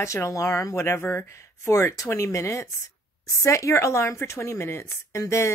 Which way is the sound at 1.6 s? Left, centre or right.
Left.